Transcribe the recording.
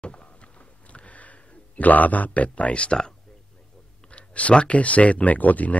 Glava 15. Svake sedme godine.